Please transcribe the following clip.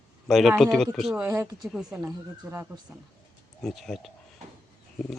বা এটা না, প্রতিবাদ করছে? হ্যাঁ, কিছু কইছে না, হ্যাঁ, কিছু রাগ করছে না। আচ্ছা।